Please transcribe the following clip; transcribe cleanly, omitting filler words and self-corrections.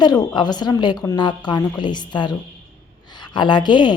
అందరూ అవసరం లేకున్నా కానుకలు ఇస్తారు. అలాగే.